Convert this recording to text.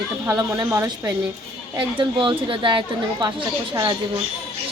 একটা ভালো মনে মানুষ পাইনি। একজন বলছিল দায়িত্ব নেবো, পাশে থাকবো সারা জীবন।